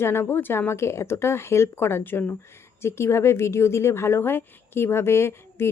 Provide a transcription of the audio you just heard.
জানাবো যে আমাকে এতটা হেল্প করার জন্য, যে কিভাবে ভিডিও দিলে ভালো হয়, কীভাবে।